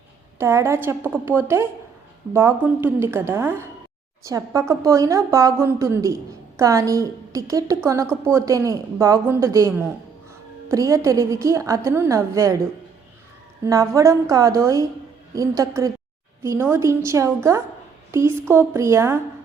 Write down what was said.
తేడా చెప్పకపోతే బాగుంటుంది కదా? చెప్పకపోయినా బాగుంటుంది. కానీ టికెట్ కొనకపోతేనే బాగుండదేమో? ప్రియ తెలివికి అతను నవ్వాడు. నవ్వడం కాదోయ్! ఇంతక్రితం వినోదించావుగా? తీసుకో ప్రియా!